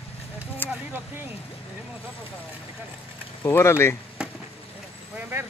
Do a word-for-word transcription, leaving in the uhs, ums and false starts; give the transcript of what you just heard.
Es un little king, decimos nosotros americanos. Órale. Pueden ver.